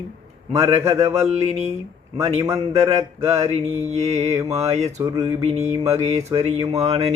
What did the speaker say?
மரகதவல்லினி மணிமந்தரக்காரிணியே மாய சொரூபிணி மகேஸ்வரியுமான.